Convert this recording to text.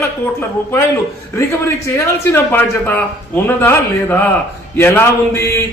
కోట్ల రూపాయలు రికవరీ చేయాల్సిన బాధ్యత ఉన్నదా లేదా? ఎలా ఉంది?